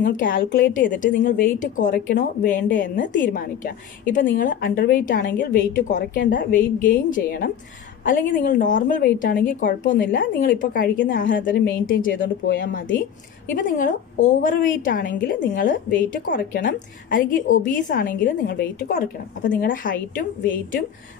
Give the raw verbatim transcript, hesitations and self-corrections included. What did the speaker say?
നിങ്ങൾ കാൽക്കുലേറ്റ് ചെയ്തിട്ട് നിങ്ങൾ വെയിറ്റ് കുറയ്ക്കണോ വേണ്ടേ എന്ന് തീരുമാനിക്കുക. ഇപ്പം നിങ്ങൾ അണ്ടർ വെയിറ്റ് ആണെങ്കിൽ വെയിറ്റ് കുറയ്ക്കേണ്ട, വെയിറ്റ് ഗെയിൻ ചെയ്യണം. അല്ലെങ്കിൽ നിങ്ങൾ നോർമൽ വെയിറ്റ് ആണെങ്കിൽ കുഴപ്പമൊന്നുമില്ല, നിങ്ങളിപ്പോൾ കഴിക്കുന്ന ആഹാരത്തിന് മെയിൻറ്റെയിൻ ചെയ്തുകൊണ്ട് പോയാൽ മതി. ഇപ്പം നിങ്ങൾ ഓവർ വെയിറ്റ് ആണെങ്കിൽ നിങ്ങൾ വെയിറ്റ് കുറയ്ക്കണം, അല്ലെങ്കിൽ ഒബീസ് ആണെങ്കിൽ നിങ്ങൾ വെയിറ്റ് കുറയ്ക്കണം. അപ്പോൾ നിങ്ങളുടെ ഹൈറ്റും വെയിറ്റും.